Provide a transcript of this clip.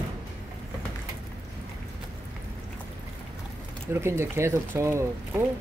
이렇게 이제 계속 젓고.